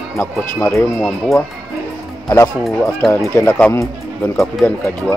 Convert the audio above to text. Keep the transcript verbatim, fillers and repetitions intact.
Na coach marehemu Wambua. Alafu after nikaenda Kamu ndo nikakuja nikajua.